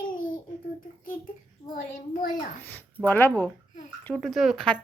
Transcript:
বলাবো? চুটু তো।